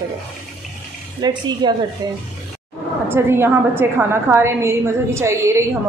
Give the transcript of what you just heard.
Let's see क्या करते हैं। अच्छा जी, यहाँ बच्चे खाना खा रहे हैं, मेरी मज़े की चाय ये रही। हम।